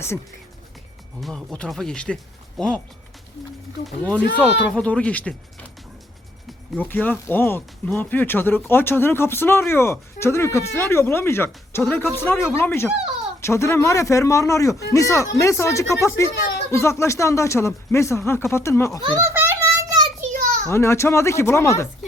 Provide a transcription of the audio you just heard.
Gelsin. Allah, o tarafa geçti. Aa. Allah, Nisa o tarafa doğru geçti. Yok ya. Aa, ne yapıyor çadırı? Aa, çadırın kapısını arıyor. Çadırın kapısını arıyor, bulamayacak. Çadırın kapısını arıyor, bulamayacak. Çadırın var ya, fermuarını arıyor. Nisa, Nisa azıcık kapat bir. Uzaklaştığı anda açalım. Nisa, ha kapattın mı? Aferin. Baba fermuarını açıyor. Hani açamadı ki, bulamadı.